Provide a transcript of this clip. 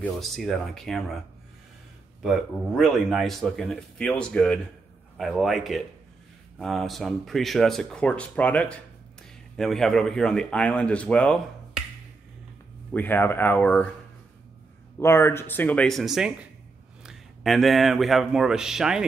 Be able to see that on camera, but really nice looking. It feels good. I like it. So I'm pretty sure that's a Quartz product. And then we have it over here on the island as well. We have our large single basin sink. And then we have more of a shiny